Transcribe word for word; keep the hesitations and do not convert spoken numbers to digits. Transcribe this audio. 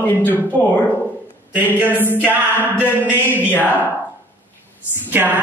Into port, taken Scandinavia, Scan.